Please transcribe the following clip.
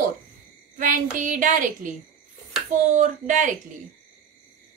4, 20 directly, 4 directly.